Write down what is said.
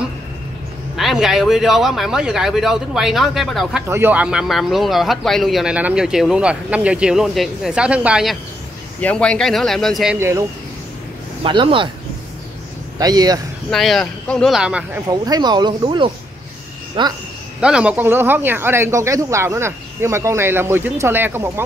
Nãy em gài video quá mà mới vừa gài video tính quay nó cái bắt đầu khách họ vô ầm ầm ầm luôn rồi hết quay luôn. Giờ này là 5 giờ chiều luôn rồi, 5 giờ chiều luôn anh chị, ngày 6 tháng 3 nha. Giờ em quay cái nữa là em lên xe em về luôn. Mệt lắm rồi. Tại vì nay có con đứa làm mà em phụ thấy mồ luôn, đuối luôn. Đó, đó là một con lửa hốt nha. Ở đây con cái thuốc lào nữa nè, nhưng mà con này là 19 so le có một móng.